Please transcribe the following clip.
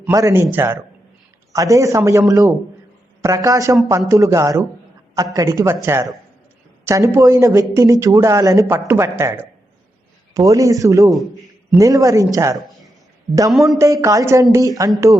మరణించారు. అదే సమయంలో ప్రకాశం పంతులు గారు అక్కడికి వచ్చారు. చనిపోయిన వ్యక్తిని చూడాలని పట్టుబట్టాడు. పోలీసులు నిలువరించారు. దమ్ముంటే కాల్చండి అంటూ.